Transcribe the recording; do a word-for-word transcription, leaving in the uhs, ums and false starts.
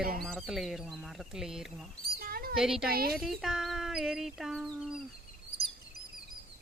ஏறுவான், மரத்தில் ஏறுவான், மரத்தில் ஏறுவான். ஏறிட்டான், ஏறிட்டான், ஏறிட்டான்.